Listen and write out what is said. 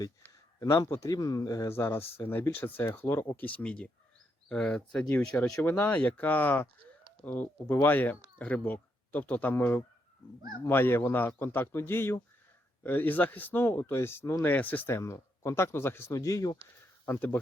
Нам потрібен зараз найбільше це хлорокись міді. Це діюча речовина, яка убиває грибок. Тобто там має вона контактну дію і захисну, тобто, ну, не системну, контактну захисну дію.